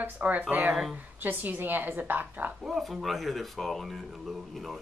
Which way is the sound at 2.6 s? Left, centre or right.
Centre.